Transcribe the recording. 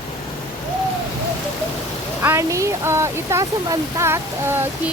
आणि इथं असं म्हणतात की.